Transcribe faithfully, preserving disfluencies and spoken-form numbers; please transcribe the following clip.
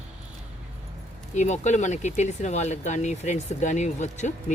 ఈ మొక్కలు మనకి తెలిసిన వాళ్ళకి కానీ ఫ్రెండ్స్కి కానీ ఇవ్వచ్చు.